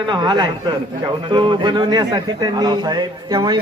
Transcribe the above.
Hall आहे, तो बनवण्यासाठी त्यांनी तेव्हाही.